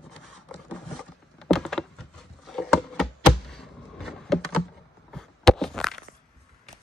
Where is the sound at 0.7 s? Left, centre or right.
Centre.